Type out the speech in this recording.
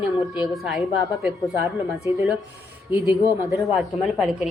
మూర్తియగు సాయిబాబా పెక్కుసార్లు మసీదులో ఈ దిగువ మధుర వాక్యములు పలికిరి.